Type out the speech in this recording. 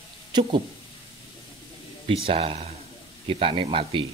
Cukup bisa kita nikmati.